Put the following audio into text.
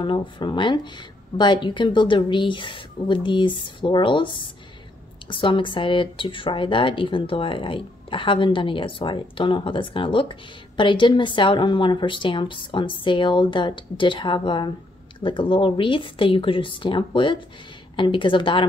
Know from when, but you can build a wreath with these florals. So I'm excited to try that, even though I haven't done it yet, so I don't know how that's gonna look. But I did miss out on one of her stamps on sale that did have a like a little wreath that you could just stamp with, and because of that, I'm